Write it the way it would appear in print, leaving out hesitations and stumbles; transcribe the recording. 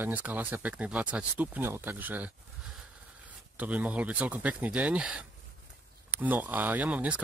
Dneska hlásia pekných 20 stupňov, takže to by mohol byť celkom pekný deň. No a ja mám dneska